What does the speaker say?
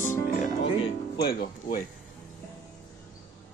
Yeah. Okay. Fuego, wait.